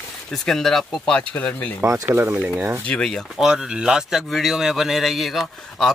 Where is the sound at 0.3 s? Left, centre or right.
Centre.